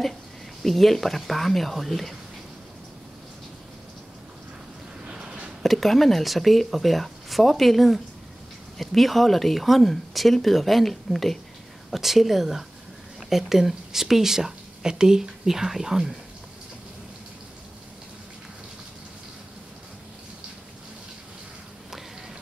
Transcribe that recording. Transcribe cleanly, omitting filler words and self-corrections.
Det. Vi hjælper dig bare med at holde det. Og det gør man altså ved at være forbillede, at vi holder det i hånden, tilbyder hvalpen det og tillader, at den spiser af det, vi har i hånden.